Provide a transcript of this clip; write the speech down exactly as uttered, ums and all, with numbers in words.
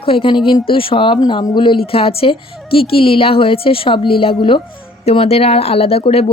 এখানে কিন্তু সব নামগুলো লেখা আছে, কি কি লীলা হয়েছে সব লীলাগুলো তোমাদের আর আলাদা করে।